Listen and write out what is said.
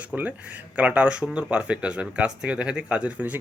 করলে কালারটা আরো সুন্দর পারফেক্ট আসবে। আমি কাছ থেকে দেখাই দিই কাজের ফিনিশিং।